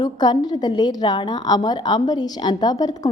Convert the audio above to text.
ಕನ್ನಡದಲ್ಲೇ ರಾಣಾ ಅಮರ್ ಅಂಬರೀಶ್ ಅಂತ ಬರೆದುಕೊಂಡಿದ್ದಾರೆ.